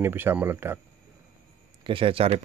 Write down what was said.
Ini bisa meledak. Oke, saya cari.